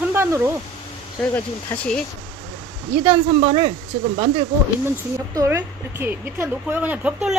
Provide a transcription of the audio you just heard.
선반으로 저희가 지금 다시 2단 선반을 지금 만들고 있는 중에 벽돌 이렇게 밑에 놓고요. 그냥 벽돌.